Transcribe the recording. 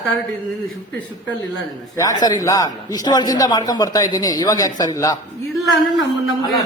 Authority ನೀನು shift ಅಲ್ಲಿ ಇಲ್ಲ ನೀನು. ಯಾಕೆ ಸರ್ ಇಲ್ಲ? ಇಷ್ಟು ವರ್ಷದಿಂದ ಮಾಡ್ಕೊಂಡ್ ಬರ್ತಾ ಇದ್ದೀನಿ, ಇವಾಗ ಯಾಕೆ ಸರ್ ಇಲ್ಲ? ಇಲ್ಲ ಅಂದ್ರೆ ನಮ್ಗೆ.